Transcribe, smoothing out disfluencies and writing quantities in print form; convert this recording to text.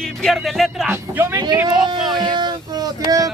Pierde letras. Yo me equivoco. Tiempo, tiempo.